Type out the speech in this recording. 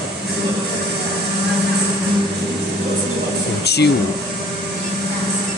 575。